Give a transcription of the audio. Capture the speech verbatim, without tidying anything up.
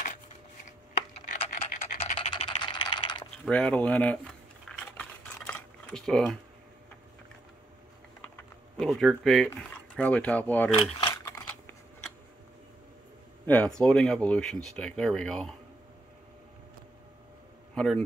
Rattle in it. Just a little jerkbait, probably topwater. Yeah, floating evolution stick. There we go. hundred.